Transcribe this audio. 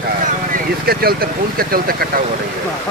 इसके चलते, पुल के चलते कटाव हो रही है।